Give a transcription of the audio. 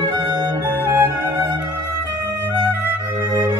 (no speech)